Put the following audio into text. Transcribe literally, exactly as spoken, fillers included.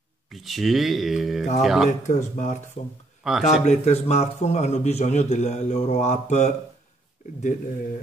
P C eh, che ha Tablet, smartphone. Ah, sì. Tablet e smartphone hanno bisogno della loro app de- eh,